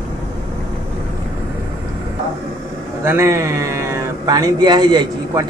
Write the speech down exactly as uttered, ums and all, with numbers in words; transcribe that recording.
ତାହେଲେ ପାଣି ଦିଆ ହେଇଯାଇଛି।